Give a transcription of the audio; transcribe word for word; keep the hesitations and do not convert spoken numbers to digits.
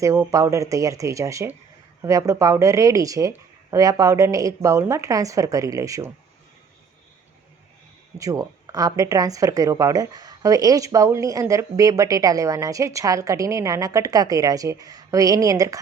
એવો પાવડર તૈયાર થઈ જશે. હવે આપણો પાવડર રેડી છે. હવે આ પાવડરને એક બાઉલમાં ટ્રાન્સફર કરી લઈશું. જુઓ, આ આપણે ટ્રાન્સફર કર્યો પાવડર. હવે એ જ બાઉલની અંદર બે બટેટા લેવાના છે, છાલ કાઢીને નાના કટકા કર્યા છે. હવે એની અંદર.